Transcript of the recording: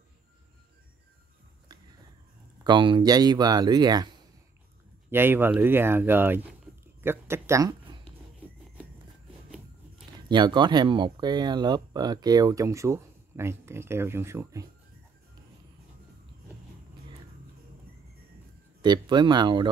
Còn dây và lưỡi gà, dây và lưỡi gà G rất chắc chắn, nhờ có thêm một cái lớp keo trong suốt đây, cái keo trong suốt này tiệp với màu.